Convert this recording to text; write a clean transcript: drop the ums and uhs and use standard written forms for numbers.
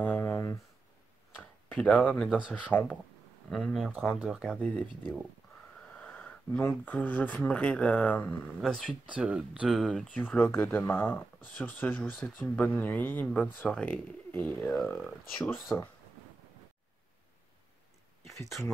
Puis là, on est dans sa chambre. On est en train de regarder des vidéos. Donc je filmerai la suite du vlog demain. Sur ce, je vous souhaite une bonne nuit, une bonne soirée et tchuss. Il fait tout noir.